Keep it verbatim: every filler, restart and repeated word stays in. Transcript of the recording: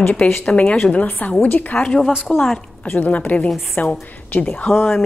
De peixe também ajuda na saúde cardiovascular, ajuda na prevenção de derrame.